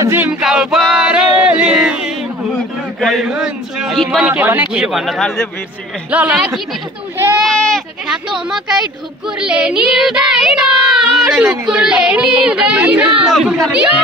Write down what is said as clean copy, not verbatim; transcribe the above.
गीत पनि के भने के भन्न थाल्छ बिर्सेँ। ल ल। रातो मकै ढुकुरले निल्दैन, ढुकुरले निल्दैन।